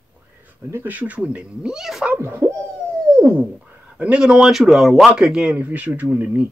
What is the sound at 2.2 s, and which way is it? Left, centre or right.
Hoot, right.